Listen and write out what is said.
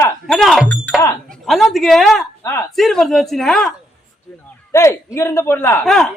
ஏடா, எல்லாத்துக்கு சீர்படுத்த வச்சுனே. டேய், இங்க இருந்த பொருளா?